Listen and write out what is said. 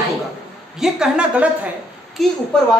होगा। ये कहना गलत है कि ऊपर।